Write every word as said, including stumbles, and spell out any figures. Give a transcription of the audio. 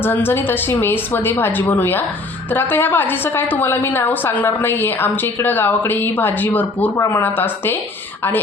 झणझणीत अशी मेसमध्ये भाजी बनवूया. तर आता ह्या भाजीचं काय तुम्हाला मी नाव सांगणार नाही आहे. आमच्या इकडं गावाकडे ही भाजी भरपूर प्रमाणात असते आणि.